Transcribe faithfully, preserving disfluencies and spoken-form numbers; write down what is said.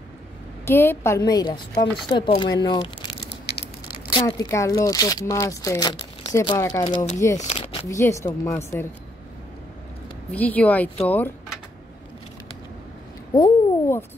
Και Παλμέιρας. Πάμε στο επόμενο. Κάτι καλό, Top Master. Σε παρακαλώ, βγες, βγες Top Master. Βγήκε ο Αϊτόρ. Ω, αυτό.